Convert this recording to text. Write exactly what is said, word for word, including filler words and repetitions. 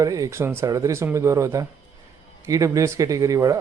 એકસો સાડત્રીસ ઉમેદવારો હતા. ઈડબ્લ્યુએસ કેટેગરીવાળા.